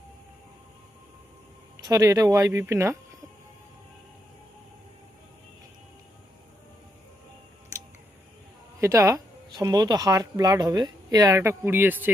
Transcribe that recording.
Sorry, এটা ওয়াইবিপি না, এটা সম্ভবত হার্ট ব্লাড হবে। এর আর একটা কুড়ি এসছে।